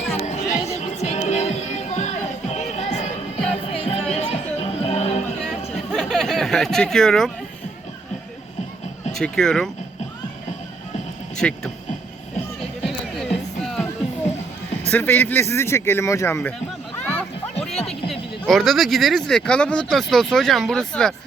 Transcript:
Şöyle bir çekelim. Gel Feyza'cığım. Çekiyorum. Çekiyorum. Çektim. Teşekkür ederiz. Sağ olun. Sırf Elif'le sizi çekelim hocam bir. Tamam. Oraya da gidebiliriz. Orada da gideriz de kalabalık nasıl olsa hocam burası da.